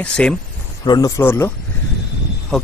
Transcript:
Same 2 ఫ్లోర్లు.